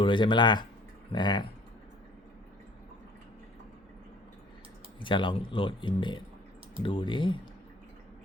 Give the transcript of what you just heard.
เลยใช่ไหมล่ะนะฮะ จะลองโหลด Image ดูดิ